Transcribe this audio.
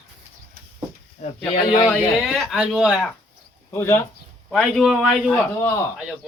એ આ જુઓ આ. શું છે? વાય જુઓ, વાય જુઓ. આ જુઓ. આ જો.